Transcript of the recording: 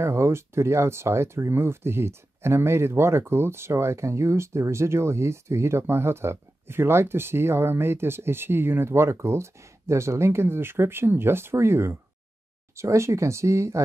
Air hose to the outside to remove the heat. And I made it water-cooled so I can use the residual heat to heat up my hot tub. If you like to see how I made this AC unit water-cooled, there's a link in the description just for you. So as you can see, I